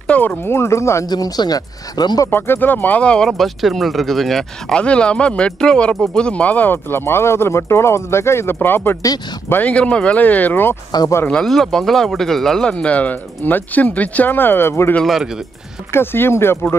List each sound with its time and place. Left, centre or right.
0.0 s speech: centre; by 1.0 s left
1.0 s speech: left
2.3 s speech: left
3.3 s speech: centre; by 10.8 s left
11.2 s speech: centre; by 16.5 s left